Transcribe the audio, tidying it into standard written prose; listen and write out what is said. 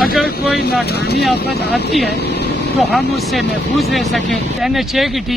अगर कोई नागहानी आफत आती है तो हम उससे महफूज रह सकें। NHA की।